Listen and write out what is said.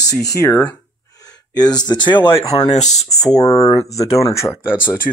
See here is the taillight harness for the donor truck. That's a